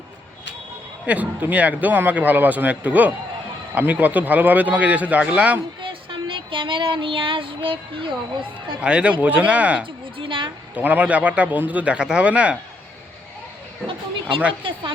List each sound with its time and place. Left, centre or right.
1.0 s a man's voice: centre
5.8 s child singing: right
8.8 s a man's voice: centre
10.2 s a child's voice: right
10.8 s a man's voice: right
14.6 s a child's voice: right